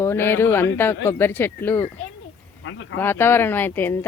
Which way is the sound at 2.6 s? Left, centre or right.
Left.